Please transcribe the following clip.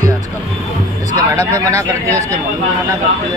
आजकल। इसके मैडम भी मना करती है, इसके मम्मी भी मना करती है।